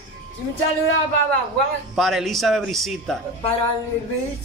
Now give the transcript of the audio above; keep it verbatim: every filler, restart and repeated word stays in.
Un saludo para Juan. Para Elizabeth Brisita. Para.